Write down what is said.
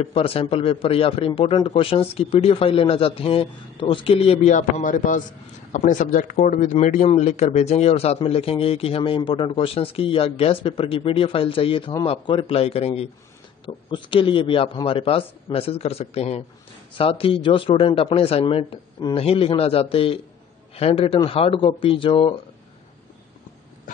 Paper, sample paper या फिर important questions की PDF file लेना चाहते हैं तो उसके लिए भी आप हमारे पास अपने subject code with medium लिख कर भेजेंगे और साथ में लिखेंगे कि हमें इंपॉर्टेंट क्वेश्चंस की या गैस पेपर की PDF file चाहिए तो हम आपको रिप्लाई करेंगे। तो उसके लिए भी आप हमारे पास मैसेज कर सकते हैं। साथ ही जो स्टूडेंट अपने असाइनमेंट नहीं लिखना चाहते, hand written hard copy जो।